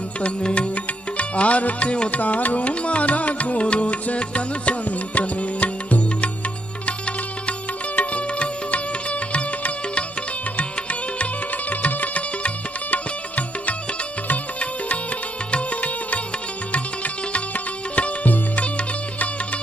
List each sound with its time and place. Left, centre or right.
0.2 s music: left
7.9 s music: left